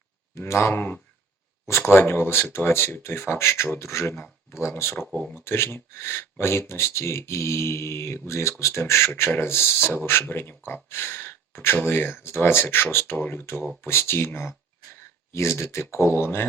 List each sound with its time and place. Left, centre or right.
0.3 s speech: left
4.1 s speech: left
15.3 s speech: left